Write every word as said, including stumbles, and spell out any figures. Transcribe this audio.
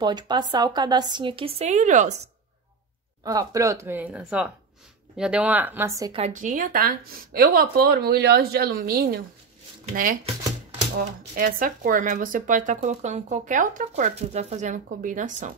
Pode passar o cadacinho aqui sem ilhós. Ó, pronto, meninas, ó. Já deu uma, uma secadinha, tá? Eu vou pôr o ilhós de alumínio, né? Ó, essa cor, mas você pode tá colocando qualquer outra cor pra tá fazendo combinação.